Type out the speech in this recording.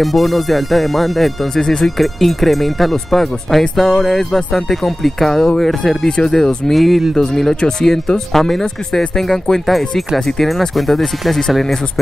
Bonos de alta demanda, entonces eso incrementa los pagos. A esta hora es bastante complicado ver servicios de 2000, 2800, a menos que ustedes tengan cuenta de Cicla. Si tienen las cuentas de Cicla, sí salen esos.